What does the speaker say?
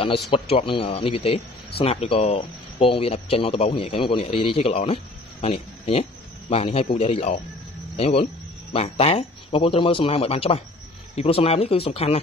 នៅស្វិតជាប់នឹងនេះវាទេស្នាប់ឬក៏ពងវាដែលចេញមកដំបូងនេះឃើញបងប្អូននេះរីរីក៏ល្អណាបាទនេះឃើញទេបាទនេះហើយពូជដែលរីកល្អឃើញបងប្អូនបាទតែបងប្អូនត្រូវមើលសំណើមឲ្យបានច្បាស់ពីព្រោះសំណើមនេះគឺសំខាន់ណាស់។